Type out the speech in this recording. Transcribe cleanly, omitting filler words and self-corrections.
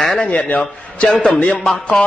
ណាញាតិញោម។ ចឹងទំនៀមបោះធម៌